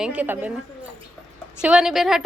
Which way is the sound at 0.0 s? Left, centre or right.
Centre.